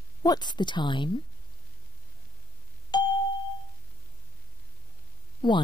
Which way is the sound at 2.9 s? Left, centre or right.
Centre.